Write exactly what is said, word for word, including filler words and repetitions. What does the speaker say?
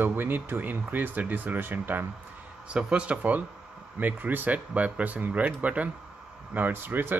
So we need to increase the deceleration time. So first of all, make reset by pressing red button. Now it's reset.